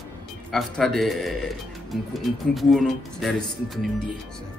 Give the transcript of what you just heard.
After the nkuguo no, there is nkunimdie.